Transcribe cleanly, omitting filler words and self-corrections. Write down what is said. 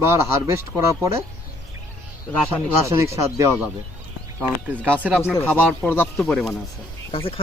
Harvest করার পরে রাসায়নিক সার দেওয়া যাবে, কারণ গাছের আপনার খাবার পর্যাপ্ত পরিমাণে আছে। গাছে।